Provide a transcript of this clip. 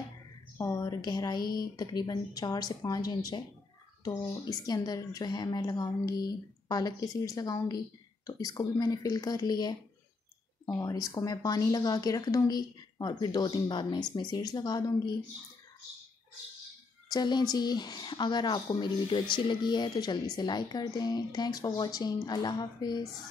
और गहराई तकरीबन 4 से 5 इंच है। तो इसके अंदर जो है मैं लगाऊंगी पालक के सीड्स लगाऊंगी। तो इसको भी मैंने फिल कर लिया है और इसको मैं पानी लगा के रख दूंगी और फिर 2 दिन बाद मैं इसमें सीड्स लगा दूंगी। चलें जी, अगर आपको मेरी वीडियो अच्छी लगी है तो जल्दी से लाइक कर दें। Thanks for watching. अल्लाह हाफिज़।